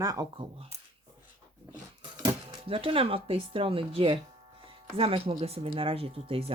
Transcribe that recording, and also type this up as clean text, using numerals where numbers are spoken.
Naokoło. Zaczynam od tej strony, gdzie zamek mogę sobie na razie tutaj.